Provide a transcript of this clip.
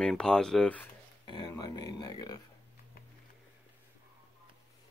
Main positive and my main negative.